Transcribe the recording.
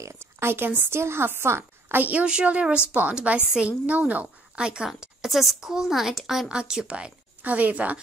I can still have fun. I usually respond by saying, no, I can't. It's a school night, I'm occupied. However,